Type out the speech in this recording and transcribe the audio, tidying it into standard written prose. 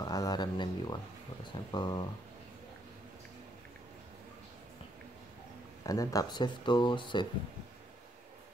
Alarm name you want, for example, and then tap save to save.